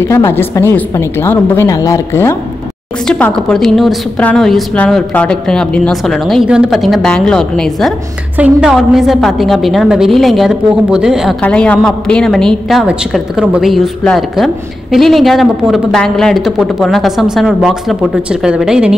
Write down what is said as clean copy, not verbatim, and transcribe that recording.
நம்ம அட்ஜஸ்ட் பண்ணி யூஸ் பண்ணிக்கலாம். ரொம்பவே நல்லாயிருக்கு. நெக்ஸ்ட்டு பார்க்க போகிறது இன்னொரு சூப்பரான ஒரு யூஸ்ஃபுல்லான ஒரு ப்ராடக்ட் அப்படின்னு தான் சொல்லணுங்க. இது வந்து பார்த்திங்கன்னா bangle organiser. So இந்த ஆர்கனைசர் பார்த்திங்க அப்படின்னா நம்ம வெளியில் எங்கேயாவது போகும்போது கலையாமல் அப்படியே நம்ம நீட்டாக வச்சுக்கிறதுக்கு ரொம்பவே யூஸ்ஃபுல்லாக இருக்குது. வெளியில் எங்கேயாவது நம்ம போகிறப்ப பேங்கிலாம் எடுத்து போட்டு போகிறோம்னா கசம்சான ஒரு பாக்ஸில் போட்டு வச்சிருக்கிறத விட இதை